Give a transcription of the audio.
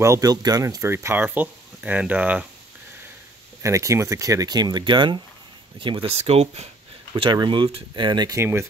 Well-built gun, and it's very powerful, and it came with a kit. It came with a gun, it came with a scope, which I removed, and it came with